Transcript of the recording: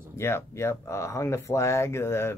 Yep. Hung the flag.